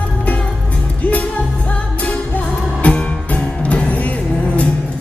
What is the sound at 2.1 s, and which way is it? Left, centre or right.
Music, left.